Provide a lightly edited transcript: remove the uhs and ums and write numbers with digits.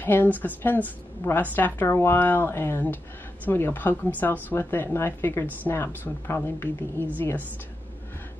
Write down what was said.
Pins, because pins rust after a while and somebody will poke themselves with it, and I figured snaps would probably be the easiest.